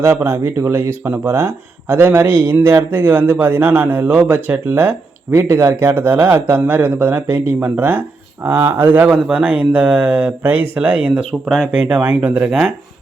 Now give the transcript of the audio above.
தான் இப்போ நான் வீட்டுக்குள்ளே யூஸ் பண்ண போகிறேன். அதே மாதிரி இந்த இடத்துக்கு வந்து பார்த்திங்கன்னா நான் லோ பட்ஜெட்டில் வீட்டுக்கார் கேட்டதால் அதுக்கு தகுந்த மாதிரி வந்து பார்த்திங்கன்னா பெயிண்டிங் பண்ணுறேன். அதுக்காக வந்து பார்த்திங்கன்னா இந்த ப்ரைஸில் இந்த சூப்பரான பெயிண்ட்டை வாங்கிட்டு வந்திருக்கேன்.